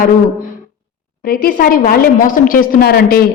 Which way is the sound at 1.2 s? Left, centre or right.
Left.